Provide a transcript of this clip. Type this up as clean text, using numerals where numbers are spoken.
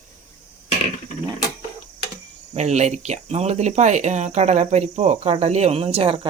പിന്നെ വെള്ളരിക്ക. നമ്മളിതിൽ കടലപ്പരിപ്പോ കടലയോ ഒന്നും ചേർക്കാം.